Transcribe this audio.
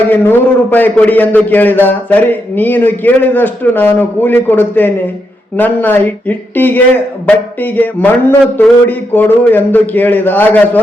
100 ರೂಪಾಯಿ ಕೊಡಿ ಎಂದು ಕೇಳಿದ. ಸರಿ, ನೀನು ಕೇಳಿದಷ್ಟು ನಾನು ಕೂಲಿ ಕೊಡುತ್ತೇನೆ, ನನ್ನ ಇಟ್ಟಿಗೆ ಬಟ್ಟಿಗೆ ಮಣ್ಣು ತೋಡಿ ಕೊಡು ಎಂದು ಕೇಳಿದ. ಆಗ.